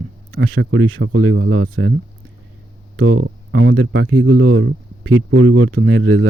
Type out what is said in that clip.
আশা করি সকলেই ভালো আছেন। তো আমাদের পাখিগুলোর ফিড পরিবর্তনের রেজাল্ট।